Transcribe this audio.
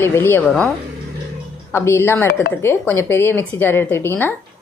வெளியே வரும். அப்படி இல்லாமல் இருக்கிறதுக்கு கொஞ்சம் பெரிய மிக்சி ஜார் எடுத்துக்கிட்டிங்கன்னா.